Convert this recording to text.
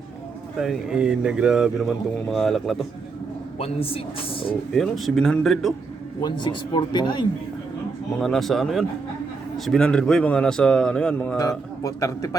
Tang ina, grabe naman tong mga alak na to. 1.6. Oh, yan oh, 700 oh. 1649. Mga nasa ano yan? 700 boy, mga nasa ano yan, mga 35.